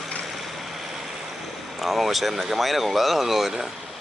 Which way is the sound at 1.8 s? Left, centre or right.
Centre.